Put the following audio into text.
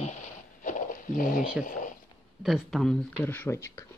Я ее сейчас достану из горшочка.